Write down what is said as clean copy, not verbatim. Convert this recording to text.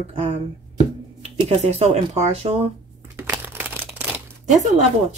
Because they're so impartial. There's a level of